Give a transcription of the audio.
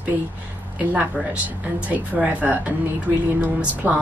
Be elaborate and take forever and need really enormous plants.